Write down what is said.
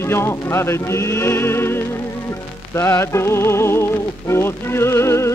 Avait dit, Dago aux yeux.